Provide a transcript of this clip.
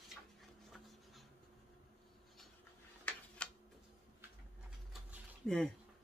네.